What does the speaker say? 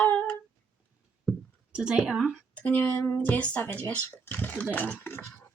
Tutaj o. Tylko nie wiem, gdzie je stawiać, wiesz? Tutaj o.